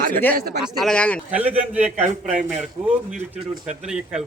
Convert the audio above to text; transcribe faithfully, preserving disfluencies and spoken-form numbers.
ఇదే అలాగే. తల్లిదండ్రుల యొక్క అభిప్రాయం మేరకు, మీరు ఇచ్చినటువంటి పెద్దల యొక్క.